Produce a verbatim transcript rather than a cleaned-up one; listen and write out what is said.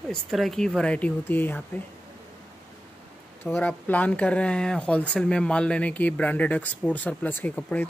इस तरह की वैरायटी होती है यहाँ पे। तो अगर आप प्लान कर रहे हैं होलसेल में माल लेने की, branded export surplus के कपड़े।